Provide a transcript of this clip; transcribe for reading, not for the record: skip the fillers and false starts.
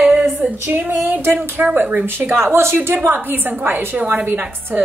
Is Jamie didn't care what room she got. Well, she did want peace and quiet. She didn't want to be next to